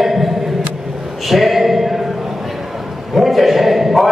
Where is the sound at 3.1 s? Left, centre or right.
Centre.